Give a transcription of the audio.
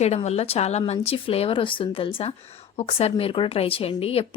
చేయడం వల్ల చాలా మంచి ఫ్లేవర్ వస్తుంది తెలుసా. ఒకసారి మీరు కూడా ట్రై చేయండి. ఎప్పుడు.